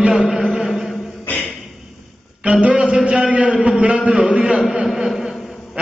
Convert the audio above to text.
کدوں اساں چاڑھیاں نے ککڑاں تے ہو دیاں۔